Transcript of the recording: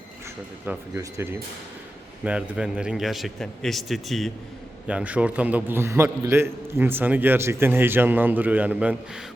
Şöyle etrafı göstereyim. Merdivenlerin gerçekten estetiği, yani şu ortamda bulunmak bile insanı gerçekten heyecanlandırıyor. Yani ben